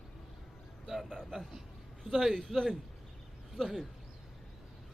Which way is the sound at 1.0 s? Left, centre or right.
Centre.